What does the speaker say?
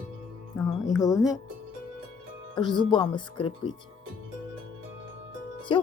Ага, і головне, аж зубами скрипить.